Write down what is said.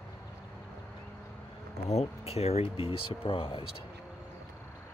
Won't Carrie be surprised?